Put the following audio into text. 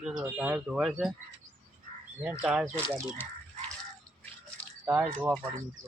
Tyre ધોવાય છે, main tyre છે ગાડીનું, ટાયર ધોવા પડે મિત્રો.